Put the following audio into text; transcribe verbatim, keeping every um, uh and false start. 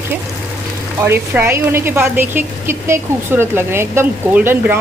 और ये फ्राई होने के बाद देखिए कितने खूबसूरत लग रहे हैं, एकदम गोल्डन ब्राउन।